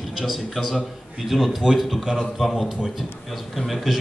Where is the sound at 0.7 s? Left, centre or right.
Centre.